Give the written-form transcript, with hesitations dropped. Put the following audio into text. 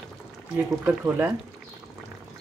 ये कुकर खोला है।